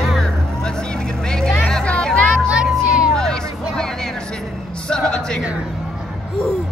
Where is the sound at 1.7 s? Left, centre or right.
Centre.